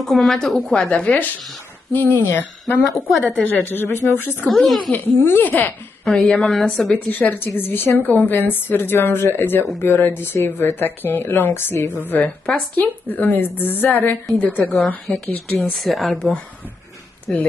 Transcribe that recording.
Mama to układa, wiesz? Nie, nie, nie. Mama układa te rzeczy, żebyś miał wszystko pięknie. Nie! Ja mam na sobie t-shircik z wisienką, więc stwierdziłam, że Edzia ubiorę dzisiaj w taki long sleeve w paski. On jest z Zary i do tego jakieś dżinsy albo.